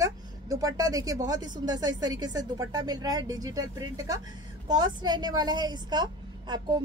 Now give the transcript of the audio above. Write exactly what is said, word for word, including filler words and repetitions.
दुपट्टा देखिए बहुत ही सुंदर सा इस तरीके से दुपट्टा मिल रहा है डिजिटल प्रिंट का। कॉस्ट रहने वाला है इसका आपको।